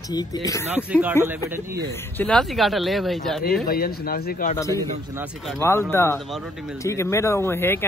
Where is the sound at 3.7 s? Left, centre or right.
Left.